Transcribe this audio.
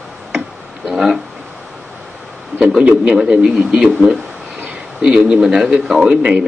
Đó, trên cõi dục nha, phải thêm những gì chỉ dục nữa. Ví dụ như mình ở cái cõi này.